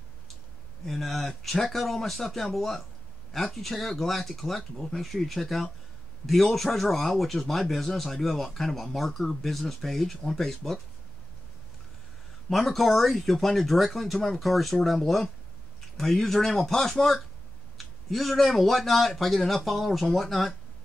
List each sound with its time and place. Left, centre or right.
0.8 s speech: centre
12.4 s speech: centre